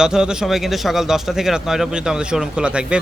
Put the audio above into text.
যথাযথ সময় কিন্তু সকাল 10টা থেকে রাত 9টা পর্যন্ত আমাদের শোরুম খোলা থাকবে।